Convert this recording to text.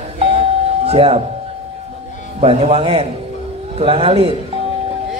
Siap. Banyuwangen, Gelang Alit.